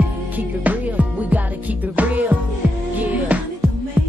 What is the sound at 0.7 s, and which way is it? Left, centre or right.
Music, right.